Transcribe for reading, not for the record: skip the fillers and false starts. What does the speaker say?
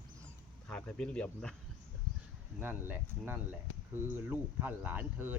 ถากให้เป็นเหลี่ยมนะ นั่นแหละ นั่นแหละ คือลูกท่านหลานเธอ